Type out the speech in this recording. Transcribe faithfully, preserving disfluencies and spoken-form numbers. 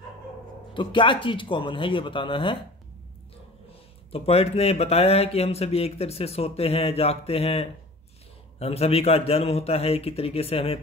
तो क्या चीज़ कॉमन है ये बताना है। तो पोइट ने बताया है कि हम सभी एक तरह से सोते हैं, जागते हैं, हम सभी का जन्म होता है एक ही तरीके से, हमें।